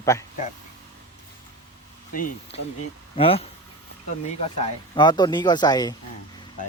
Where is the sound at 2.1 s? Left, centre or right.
Left.